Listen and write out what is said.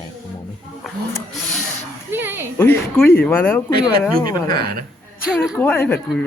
งผมมองไม่เห็น นี่ไง อุ้ยกุ้ยมาแล้วกุ้ยมาแล้ว อยู่มีปัญหานะ ใช่ไหมกูว่า iPad กูมี